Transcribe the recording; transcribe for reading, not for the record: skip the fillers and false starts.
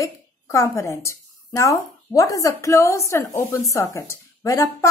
Component. Now, what is a closed and open circuit? When a